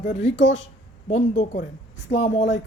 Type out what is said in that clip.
রিকশ বন্ধ করেন। আসসালামু আলাইকুম।